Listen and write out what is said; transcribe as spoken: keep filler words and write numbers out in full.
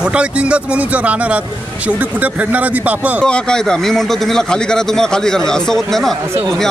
घोटाळे किंगच म्हणून राहणार आहात, शेवटी कुठे फेडणार ती पाप. हा कायदा मी म्हणतो तुम्हाला खाली करा, तुम्हाला खाली करा, असं होत नाही ना. तुम्ही.